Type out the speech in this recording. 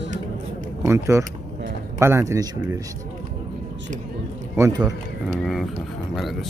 14. Balanti necha pul berishdi? 14. Ha, mana do'stlar.